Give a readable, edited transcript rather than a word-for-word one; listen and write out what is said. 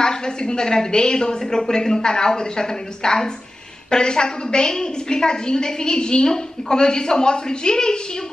Embaixo da segunda gravidez, ou você procura aqui no canal, vou deixar também nos cards, pra deixar tudo bem explicadinho, definidinho. E como eu disse, eu mostro direitinho.